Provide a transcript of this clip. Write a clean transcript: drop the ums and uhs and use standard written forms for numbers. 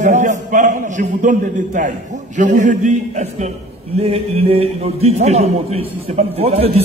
N'exagère pas, je vous donne des détails. Je vous ai dit, est-ce que l'audit que j'ai montré ici, ce n'est pas le détail?